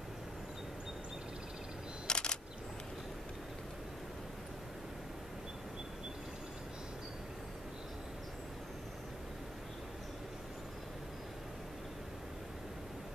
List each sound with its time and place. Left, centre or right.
2.0 s single-lens reflex camera: left